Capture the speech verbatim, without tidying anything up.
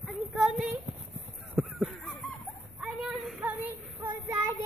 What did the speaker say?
I'm coming. I'm coming.